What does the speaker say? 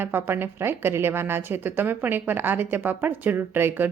પાપડને fry કરી લેવાના છે. તો તમે પણ એકવાર આ રીતે પાપડ જરૂર ટ્રાય કરજો.